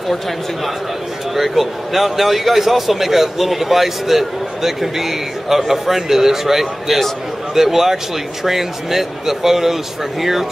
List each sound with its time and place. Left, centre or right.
1.3 s speech: centre